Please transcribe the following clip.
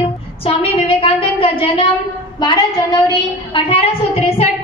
स्वामी विवेकानंद का जन्म 12 जनवरी 1863।